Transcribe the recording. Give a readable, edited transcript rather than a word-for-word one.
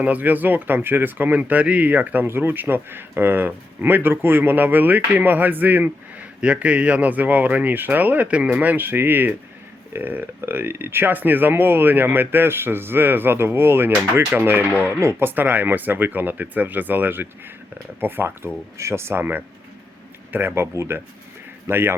На зв'язок, там через коментарі, як там зручно. Ми друкуємо на великий магазин, який я називав раніше, але тим не менше і частні замовлення ми теж з задоволенням виконуємо. Ну, постараємося виконати, це вже залежить по факту, що саме треба буде. Наявність.